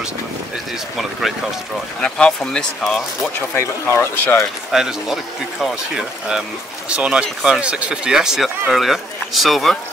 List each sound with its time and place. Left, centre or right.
2.0 s speech: centre
3.3 s speech: left
4.7 s speech: centre
6.9 s speech: centre